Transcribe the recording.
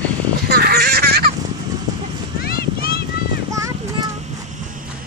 Stop now.